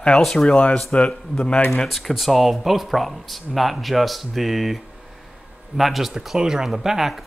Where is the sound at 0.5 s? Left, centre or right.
Left.